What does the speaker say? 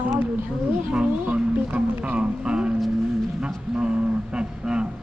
อยู่ทางนี้ ทางนี้ มงคลกันต่อไป นะโมตัสสะ